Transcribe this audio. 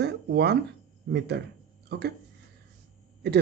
1 metre, okay. এতিয়া।